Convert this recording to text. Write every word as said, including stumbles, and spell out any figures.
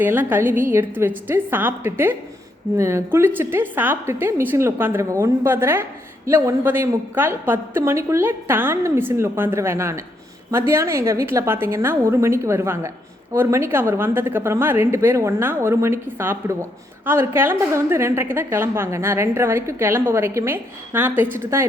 எல்லாம் கழுவி எடுத்து வச்சுட்டு சாப்பிட்டுட்டு குளிச்சுட்டு சாப்பிட்டுட்டு மிஷினில் உட்காந்துருவேன். ஒன்பதரை இல்லை ஒன்பதே முக்கால் பத்து மணிக்குள்ளே டான்னு மிஷினில் உட்காந்துருவேன் நான். மத்தியானம் எங்கள் வீட்டில் பார்த்தீங்கன்னா ஒரு மணிக்கு வருவாங்க. ஒரு மணிக்கு அவர் வந்ததுக்கப்புறமா ரெண்டு பேரும் ஒன்றா ஒரு மணிக்கு சாப்பிடுவோம். அவர் கிளம்புறது வந்து ரெண்டரைக்கு தான் கிளம்பாங்க. நான் ரெண்டரை வரைக்கும் கிளம்ப வரைக்குமே நான் தைச்சிட்டு தான்.